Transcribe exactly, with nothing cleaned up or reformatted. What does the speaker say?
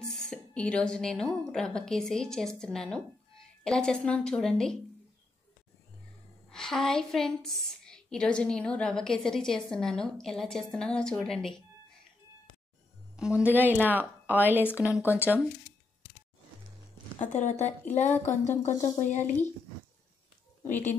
ఈరోజు నేను రవ్వ కేసరి చేస్తున్నాను. ఎలా చేస్తున్నాను చూడండి. హాయ్ ఫ్రెండ్స్, ఈరోజు నేను రవ్వ కేసరి చేస్తున్నాను. ఎలా చేస్తున్నానో చూడండి. ముందుగా ఇలా ఆయిల్ వేసుకున్నాను కొంచెం. ఆ తర్వాత ఇలా కొంచెం కొంచెం పోయాలి. వీటిని.